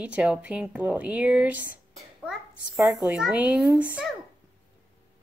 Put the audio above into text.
Detail pink little ears, sparkly wings.